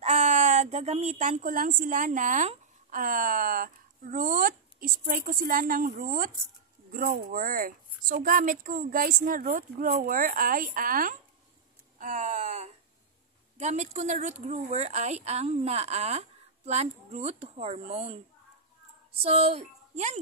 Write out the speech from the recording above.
Gagamitan ko lang sila ng root, spray ko sila ng root grower. So gamit ko guys na root grower ay ang gamit ko na root grower ay ang NAA Plant Growth Hormone. So, yan.